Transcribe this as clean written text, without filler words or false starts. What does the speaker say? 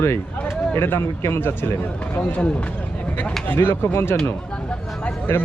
এটার দাম কেমন চাচ্ছিলেন? 55। 2,55,000। এটা।